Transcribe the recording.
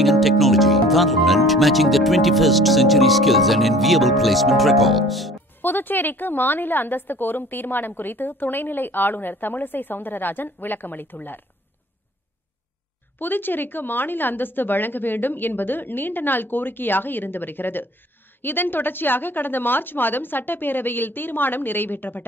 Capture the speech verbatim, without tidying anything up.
And technology environment matching the twenty-first century skills and enviable placement records. புதுச்சேரிக்கு மாநில அந்தஸ்து கோரும் தீர்மானம் குறித்து துணைநிலை ஆளுநர் தமிழிசை சவுந்தரராஜன் விளக்கமளித்துள்ளார். புதுச்சேரிக்கு மாநில அந்தஸ்து வழங்க வேண்டும் என்பது நீண்ட நாள் கோரிக்கையாக இருந்து வருகிறது. இதன் தொடர்ச்சியாக கடந்த மார்ச் மாதம் சட்டப்பேரவையில் தீர்மானம் நிறைவேற்றப்பட்டது.